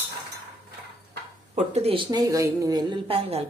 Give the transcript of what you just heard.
పొట్టు తీసిన ఇక ఇన్ని వెల్లుల్లిపాయలు.